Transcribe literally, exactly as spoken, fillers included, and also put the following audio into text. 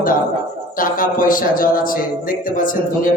টাকা পয়সা যার আছে, দেখতে পাচ্ছেন দুনিয়া।